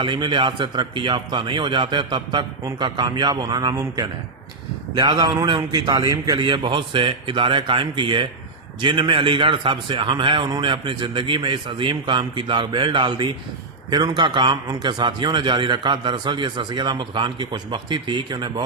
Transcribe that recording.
तालीमी लिहाज से तरक्की याफ्ता नहीं हो जाते तब तक उनका कामयाब होना नामुमकिन है। लिहाजा उन्होंने उनकी तालीम के लिए बहुत से इदारे कायम किए, जिनमें अलीगढ़ सबसे अहम है। उन्होंने अपनी ज़िंदगी में इस अजीम काम की दाग बेल डाल दी। फिर उनका काम उनके साथियों ने जारी रखा। दरअसल ये सर सैयद अहमद खान की खुशबख्ती थी कि उन्हें बहुत।